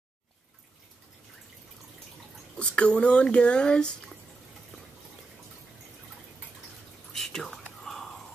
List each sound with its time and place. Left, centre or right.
2.5 s speech: centre
7.1 s whispering: centre
7.8 s a sound: centre